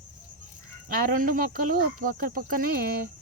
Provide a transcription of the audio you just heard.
ఆ రెండు మొక్కలు పక్క పక్కనే.